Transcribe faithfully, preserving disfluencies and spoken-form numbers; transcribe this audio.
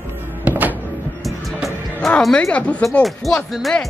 Oh man, you gotta put some more force in that.